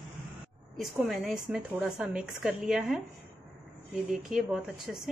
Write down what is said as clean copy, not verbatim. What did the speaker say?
इसको मैंने इसमें थोड़ा सा मिक्स कर लिया है, ये देखिए बहुत अच्छे से।